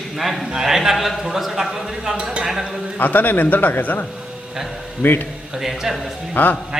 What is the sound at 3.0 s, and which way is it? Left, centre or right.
Speech, left.